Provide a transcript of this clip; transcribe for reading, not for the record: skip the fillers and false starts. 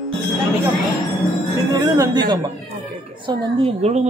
ಇದು ನಂದಿಗಂಬ. ಸೊ ನಂದಿ ಗರುಡ.